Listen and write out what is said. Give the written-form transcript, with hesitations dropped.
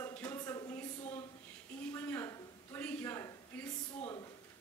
Бьется в унисон, и непонятно, то ли явь или сон.